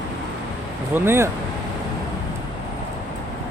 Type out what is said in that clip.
Вони.